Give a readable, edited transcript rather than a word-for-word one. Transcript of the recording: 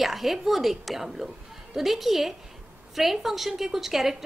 क्या है वो देखते हैं हम लोग। तो देखिए फ्रेंड फंक्शन के कुछ कैरेक्टर।